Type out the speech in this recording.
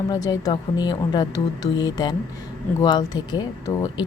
আমরা যাই তখনই ওনারা দুধ দুইয়ে দেন গোয়াল থেকে। তো।